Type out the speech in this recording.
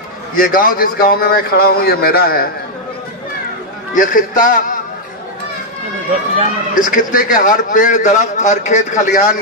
ये गांव जिस गांव में मैं खड़ा हूं ये मेरा है। ये खित्ता, इस खित्ते के हर पेड़ दरख्त, हर खेत खलिहान।